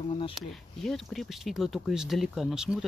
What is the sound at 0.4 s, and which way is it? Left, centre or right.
Speech, centre.